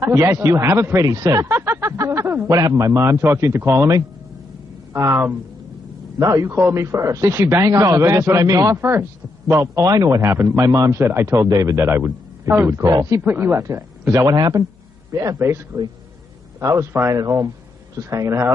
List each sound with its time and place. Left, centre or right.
0.1 s speech: right
1.0 s a man's voice: right
1.5 s a sound: right
2.0 s speech: right
4.9 s speech: right
6.1 s a man's voice: right
6.4 s a man's voice: right
10.3 s speech: right
11.0 s speech: right
12.9 s speech: right
13.2 s a man's voice: right
14.3 s speech: right
17.2 s a man's voice: right